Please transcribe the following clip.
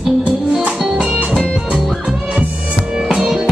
(no speech)